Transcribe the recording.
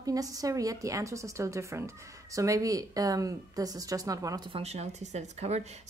Be necessary, yet the answers are still different. So maybe this is just not one of the functionalities that is covered.